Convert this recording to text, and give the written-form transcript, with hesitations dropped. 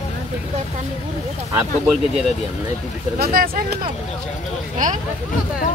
आपको बोल के दे दिया, नहीं तो दूसरा।